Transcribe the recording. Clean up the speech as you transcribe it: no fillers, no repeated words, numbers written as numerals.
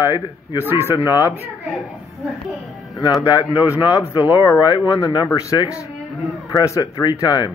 You'll see some knobs. Now those knobs, the lower right one, the number 6, press it 3 times.